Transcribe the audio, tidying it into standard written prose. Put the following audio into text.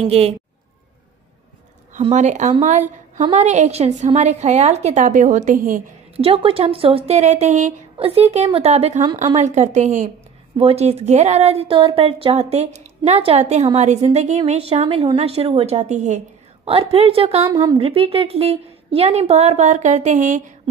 हमारे अमाल, हमारे एक्शंस हमारे ख्याल के ताबे होते हैं। जो कुछ हम सोचते रहते हैं, उसी के मुताबिक हम अमल करते हैं। वो चीज़ गैर इरादी तौर पर चाहते ना चाहते हमारी ज़िंदगी में शामिल होना शुरू हो जाती है और फिर जो काम हम रिपीटेडली यानी बार बार करते हैं।